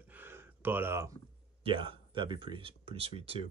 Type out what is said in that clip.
But yeah, that'd be pretty sweet too.